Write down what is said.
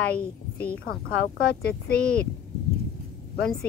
สีของเขาก็จะซีด บนส